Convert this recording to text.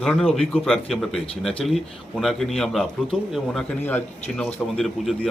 ধরনের অভিজ্ঞ প্রার্থী আমরা পেয়েছি। ন্যাচারালি ওনাকে নিয়ে আমরা আপ্লুত এবং ওনাকে নিয়ে আজ ছিন্নমস্তা মন্দিরে পুজো দিয়ে।